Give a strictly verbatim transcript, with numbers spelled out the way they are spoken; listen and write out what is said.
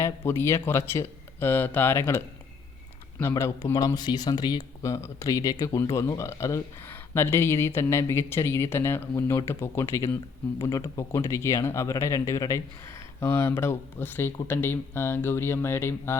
പുതിയ കുറച്ച് താരങ്ങൾ നമ്മുടെ ഉപ്പും മുളകും സീസൺ ത്രീ ത്രീയിലേക്ക് കൊണ്ടുവന്നു. അത് നല്ല രീതിയിൽ തന്നെ, മികച്ച രീതിയിൽ തന്നെ മുന്നോട്ട് പോയിക്കൊണ്ടിരിക്കുന്ന മുന്നോട്ട് പോയിക്കൊണ്ടിരിക്കുകയാണ്. അവരുടെ രണ്ടുപേരുടെയും, നമ്മുടെ ശ്രീകുട്ടന്റെയും ഗൗരിയമ്മയുടെയും ആ.